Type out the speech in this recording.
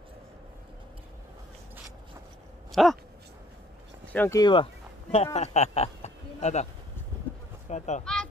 Ha? Yang kiwa. Ata. Ata.